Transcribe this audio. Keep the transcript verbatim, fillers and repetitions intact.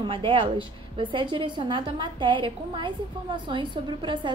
Uma delas, você é direcionado à matéria com mais informações sobre o processo.